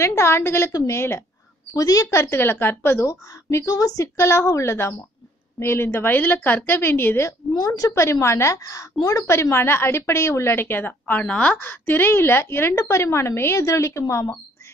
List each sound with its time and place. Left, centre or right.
0.0 s speech: left
1.7 s a woman's voice: left
7.5 s a woman's voice: left; by 11.6 s centre
11.6 s speech: left